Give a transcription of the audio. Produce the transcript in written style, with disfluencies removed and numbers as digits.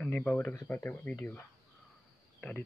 Ni baru ada kesempatan buat video. Tadi.